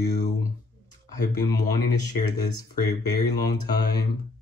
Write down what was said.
I've been wanting to share this for a very long time.